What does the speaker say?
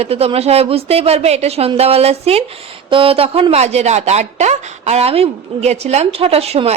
তো তোমরা সবাই বুঝতেই পারবে এটা সন্ধ্যাবেলার সিন। তো তখন বাজে রাত 8টা, আর আমি গেছিলাম 6টার সময়।